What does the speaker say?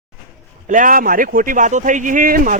એટલે આ મારી ખોટી વાતો થઈ ગઈ છે. મારું.